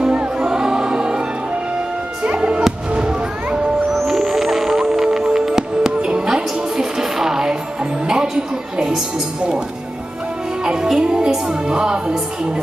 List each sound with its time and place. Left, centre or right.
0.0 s music: right
2.2 s music: right
4.1 s music: centre
6.8 s music: centre
8.7 s music: centre
10.6 s music: centre